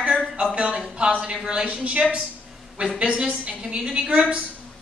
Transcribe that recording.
Record of building positive relationships with business and community groups.